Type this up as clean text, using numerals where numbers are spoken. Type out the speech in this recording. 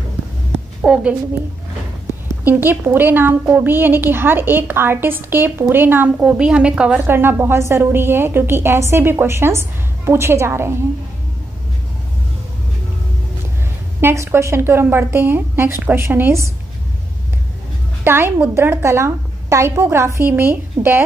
Ogilvy. इनके पूरे नाम को भी, यानी कि हर एक आर्टिस्ट के पूरे नाम को भी हमें कवर करना बहुत ज़रूरी है, क्योंकि ऐसे भी क्वेश्चंस पूछे जा रहे हैं। नेक्स्ट क्वेश्चन की ओर हम बढ़ते हैं। Next question is, time मुद्रण कला टाइपोग्राफी में डैश।